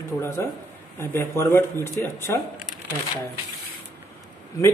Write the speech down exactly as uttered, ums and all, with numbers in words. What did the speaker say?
थोड़ा सा forward feed से अच्छा रहता है।